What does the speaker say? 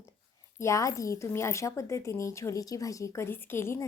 याआधी तुम्ही अशा पद्धतीने छोलेची भाजी कधीच केली.